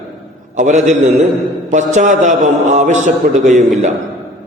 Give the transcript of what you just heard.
അവരതിൽ നിന്ന് പശ്ചാത്താപം ആവശ്യപ്പെടുകയുമില്ല.